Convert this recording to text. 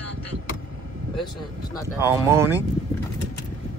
Listen, it's not that. On Mooney.